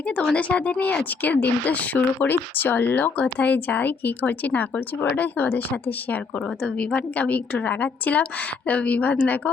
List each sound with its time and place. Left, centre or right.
0.3 s a woman's voice: left
1.2 s speech: left
6.7 s a woman's voice: left